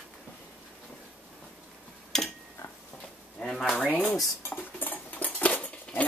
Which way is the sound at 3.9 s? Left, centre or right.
Left.